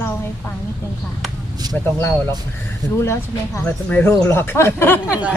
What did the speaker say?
ล่าให้ฟังนิดนึงค่ะ ไม่ต้องเล่าหรอก รู้แล้วใช่ไหมคะ ไม่รู้หรอก